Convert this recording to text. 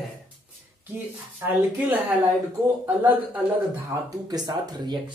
कि alkyl halide को अलग अलग धातु के साथ रिएक्शन।